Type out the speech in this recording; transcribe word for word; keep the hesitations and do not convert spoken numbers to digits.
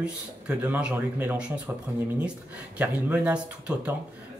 Que demain Jean-Luc Mélenchon soit Premier ministre, car il menace tout autant.